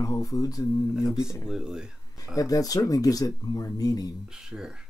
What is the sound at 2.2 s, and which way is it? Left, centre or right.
Speech, left.